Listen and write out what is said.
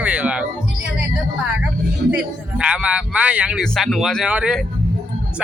นี่ว่า สิเลี้ยงได้แต่ปลากับกุ้งเต้นซั่นล่ะ ถามว่ามาหยังนี่ สั่นหัวใส่เฮาเด้